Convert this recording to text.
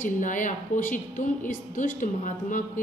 चिल्लाया, कौशिक, तुम इस दुष्ट महात्मा।